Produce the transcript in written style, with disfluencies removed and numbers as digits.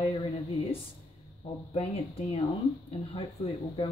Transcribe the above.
Layer into this, I'll bang it down and hopefully it will go